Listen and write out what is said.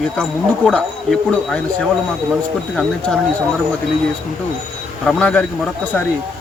ఇక ముందు కూడా ఎప్పుడు ఆయన సేవలు మాకు మనస్ఫూర్తిగా అందించాలని ఈ సందర్భంగా తెలియజేసుకుంటూ రమణ గారికి మరొక్కసారి.